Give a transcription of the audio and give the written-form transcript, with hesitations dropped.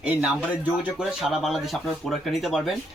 এই নাম্বারে যোগাযোগ করে সারা বাংলাদেশ আপনার প্রোডাক্টটা নিতে পারবেন।